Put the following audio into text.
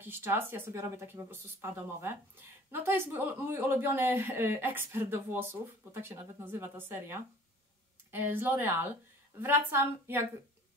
Jakiś czas. Ja sobie robię takie po prostu spa domowe. No to jest mój ulubiony ekspert do włosów, bo tak się nawet nazywa ta seria, z L'Oreal. Wracam jak